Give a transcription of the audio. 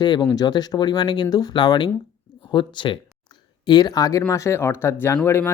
এবং যথেষ্ট পরিমাণে কিন্তু ফ্লাওয়ারিং হচ্ছে। এর আগের মাসে অর্থাৎ জানুয়ারি মাসে।